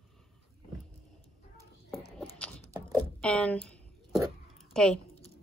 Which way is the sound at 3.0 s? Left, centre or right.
Centre.